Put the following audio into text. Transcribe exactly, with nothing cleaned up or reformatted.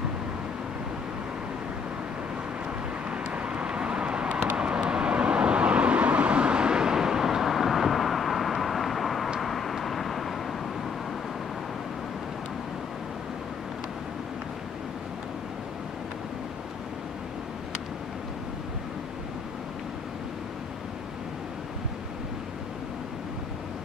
(no speech)